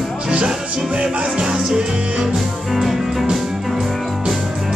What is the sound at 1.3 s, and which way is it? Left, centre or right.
Music, right.